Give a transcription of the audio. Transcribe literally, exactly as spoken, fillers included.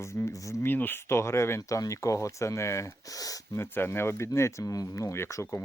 В, в мінус сто гривень там нікого це не, не, це, не обіднить. М, Ну, якщо комусь.